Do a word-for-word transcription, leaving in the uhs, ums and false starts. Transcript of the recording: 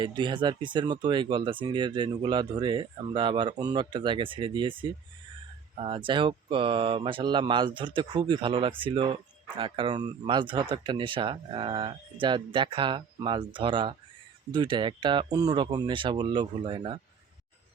দুই হাজার পিসের মতো এই গলদা চিংড়ির রেণুগুলা ধরে আমরা আবার অন্য একটা জায়গায় ছেড়ে দিয়েছি। যাই হোক, মাশাআল্লাহ মাছ ধরতে খুবই ভালো লাগছিল, কারণ মাছ ধরা তো একটা নেশা, যা দেখা মাছ ধরা দুইটাই একটা অন্যরকম নেশা বললেও ভুল হয় না।